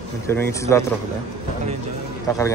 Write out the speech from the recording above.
14 300 atrofida. Taqalgan.